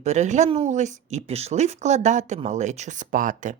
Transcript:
Переглянулись і пішли вкладати малечу спати.